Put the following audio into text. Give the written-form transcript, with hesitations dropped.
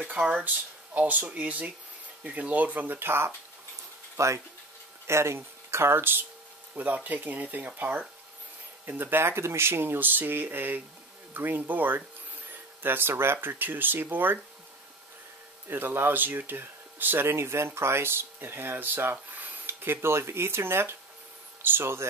The cards, also easy. You can load from the top by adding cards without taking anything apart. In the back of the machine you'll see a green board. That's the Raptor 2C board. It allows you to set any vend price. It has capability of Ethernet so that